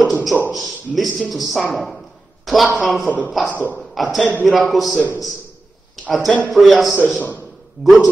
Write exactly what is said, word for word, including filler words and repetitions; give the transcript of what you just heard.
To church, listen to sermon, clap hand for the pastor, attend miracle service, attend prayer session, go to.